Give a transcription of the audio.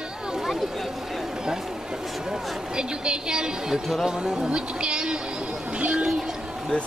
Education which can bring.